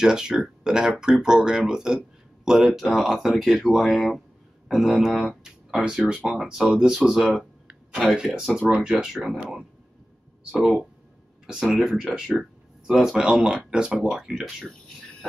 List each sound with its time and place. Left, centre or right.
0.0 s speech: centre
10.5 s speech: centre
12.2 s a sound: centre
13.2 s speech: centre